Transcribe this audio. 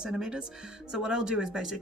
Centimeters. So what I'll do is basically